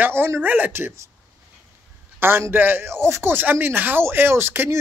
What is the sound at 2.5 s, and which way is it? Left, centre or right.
Speech, right.